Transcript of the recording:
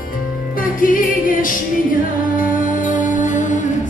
Покинешь меня.